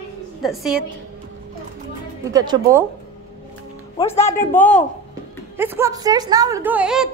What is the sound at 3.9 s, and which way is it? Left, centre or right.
Speech, left.